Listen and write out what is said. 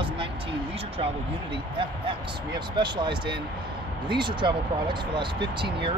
2019 Leisure Travel Unity FX. We have specialized in leisure travel products for the last 15 years.